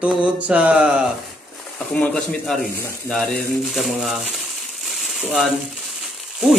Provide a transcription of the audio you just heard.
Tuod sa akong mga classmate ari na rin sa mga kuan. Uy.